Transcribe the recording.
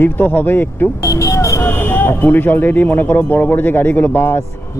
ভিড় তো হবেই একটু। আর পুলিশ অলরেডি মনে করো বড় বড় যে গাড়িগুলো, বাস,